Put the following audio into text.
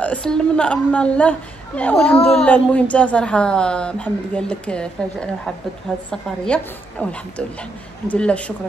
سلمنا أمرنا الله والحمد لله. المهم تا صراحة محمد قال لك فاجأنا وحبت بهذه السفرية، والحمد لله الحمد لله، الشكر.